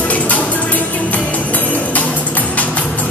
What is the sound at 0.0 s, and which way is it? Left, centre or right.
Music, left.